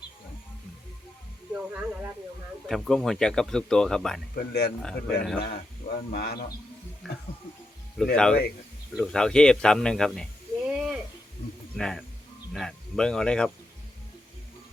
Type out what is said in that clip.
เหี่ยวหางอะรัดเหี่ยวหาง ทำความหัวใจกับทุกตัวครับบ้านนี้ เพิ่นเรียนเพิ่นเรียน เพิ่นนะครับ นะว่าหมาเนาะ ลูกสาว เรียนไว้ครับ ลูกสาวKF31ครับนี่ แม่ นั่นนั่นเบิ่งเอาเลยครับ